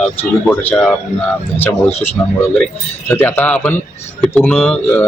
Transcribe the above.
Supreme कोर्टाच्या ह्याच्यामुळे, सूचनामुळे वगैरे. तर ते आता आपण ते पूर्ण.